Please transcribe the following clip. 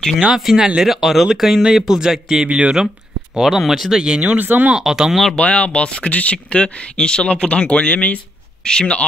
Dünya finalleri Aralık ayında yapılacak diye biliyorum. Bu arada maçı da yeniyoruz ama adamlar bayağı baskıcı çıktı. İnşallah buradan gol yemeyiz. Şimdi.